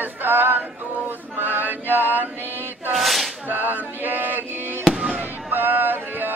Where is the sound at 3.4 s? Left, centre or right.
Right.